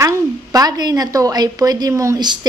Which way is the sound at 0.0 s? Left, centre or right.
Right.